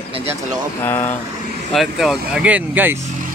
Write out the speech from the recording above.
Nandyan sa loob. Ito, again guys.